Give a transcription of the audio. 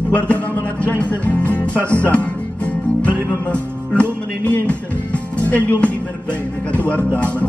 Guardavamo la gente passare, vedevamo l'uomo di niente e gli uomini per bene che ti guardavano.